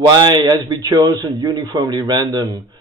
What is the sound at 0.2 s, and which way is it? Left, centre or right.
A man's voice, centre.